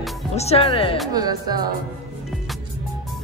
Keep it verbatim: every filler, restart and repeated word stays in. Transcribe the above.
おしゃれ。全部がさ。